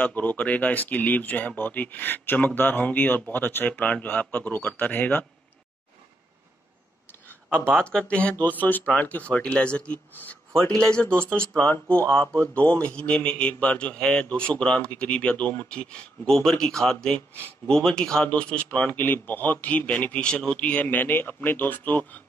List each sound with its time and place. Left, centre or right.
0.0 s a man's voice: left
7.6 s a man's voice: centre
18.9 s a man's voice: left